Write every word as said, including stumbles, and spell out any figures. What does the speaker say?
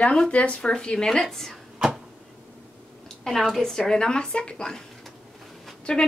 Done with this for a few minutes, and I'll get started on my second one. So we're gonna